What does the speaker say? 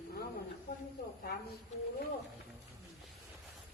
เอาเหมือนคนที่โชคถามครูลูก